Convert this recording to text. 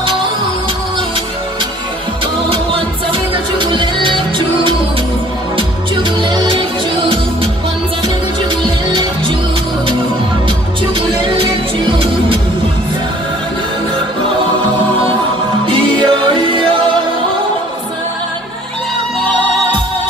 Iyo, iyo.